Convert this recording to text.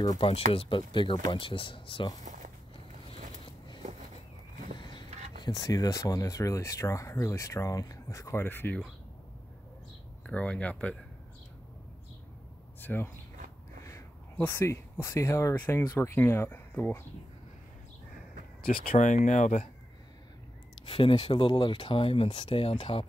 Fewer bunches, but bigger bunches. So you can see this one is really strong, really strong, with quite a few growing up it. So we'll see. We'll see how everything's working out. Just trying now to finish a little at a time and stay on top.